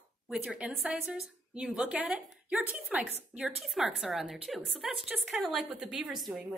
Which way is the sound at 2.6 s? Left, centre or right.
Right.